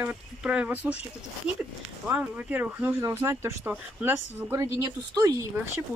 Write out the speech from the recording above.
Вот слушать этот сниппет, вам, во-первых, нужно узнать то, что у нас в городе нету студии, и вообще.